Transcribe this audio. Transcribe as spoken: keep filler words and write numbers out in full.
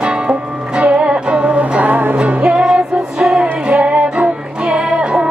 Bóg nie umarł, Jezus żyje, Bóg nie umarł.